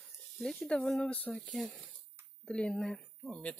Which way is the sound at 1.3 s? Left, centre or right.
Centre.